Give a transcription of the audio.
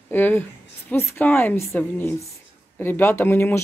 Спускаемся вниз. Ребята, мы не можем.